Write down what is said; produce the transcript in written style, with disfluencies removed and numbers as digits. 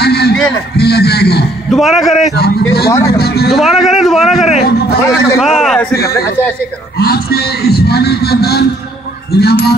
खेला जाएगा। दोबारा करें, दोबारा करें, दोबारा करें। हाँ। आज के इस फाइनल के अंदर।